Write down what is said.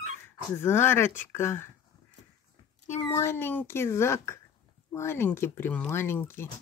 Зарочка и маленький Зак. Маленький-прималенький.